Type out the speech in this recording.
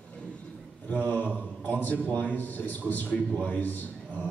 र concept wise, यसको script wise.